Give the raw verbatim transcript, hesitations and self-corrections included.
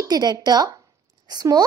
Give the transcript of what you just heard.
Detector, smoke.